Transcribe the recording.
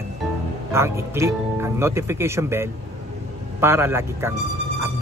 Ang i-click ang notification bell para lagi kang